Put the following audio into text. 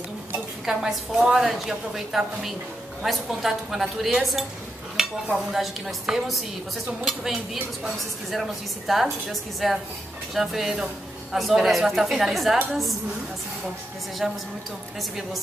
De ficar mais fora, de aproveitar também mais o contato com a natureza, um pouco a bondade que nós temos. E vocês são muito bem-vindos quando vocês quiserem nos visitar. Se Deus quiser, já fevereiro as obras vão estar finalizadas. Assim que, bom, desejamos muito receber vocês.